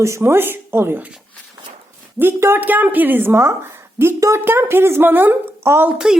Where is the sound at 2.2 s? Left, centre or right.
Right.